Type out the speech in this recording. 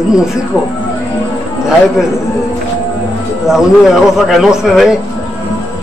Músico. La única cosa que no se ve.